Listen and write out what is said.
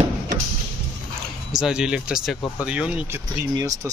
Сзади электростеклоподъемники, три места.